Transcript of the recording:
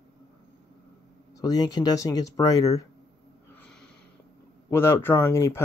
So the incandescent gets brighter without drawing any